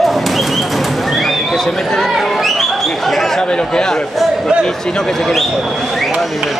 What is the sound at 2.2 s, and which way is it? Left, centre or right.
Chatter, centre.